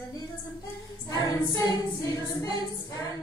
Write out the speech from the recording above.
Needles and pins, Heron spins needles and pins. Heron.